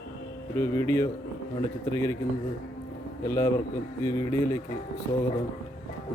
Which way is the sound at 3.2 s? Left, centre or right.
Centre.